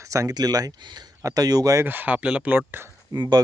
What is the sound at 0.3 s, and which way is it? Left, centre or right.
Speech, right.